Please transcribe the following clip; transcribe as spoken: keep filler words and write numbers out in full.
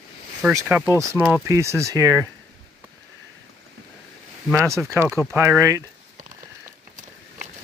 First couple small pieces here. Massive chalcopyrite.